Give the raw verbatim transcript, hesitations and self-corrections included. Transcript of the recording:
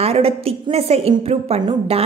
ஹேரோட திக்னஸை improve பண்ணும்.